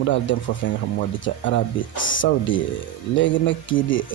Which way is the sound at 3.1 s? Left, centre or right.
Left.